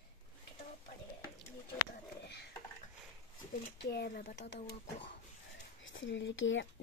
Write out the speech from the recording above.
किताब पढ़े नीचे उतारते हैं। लिखे है, मैं बताता हूँ आपको। इसने लिखे।